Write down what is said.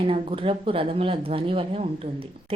గుర్రపు రథముల ధ్వని వలె ఉంటుంది.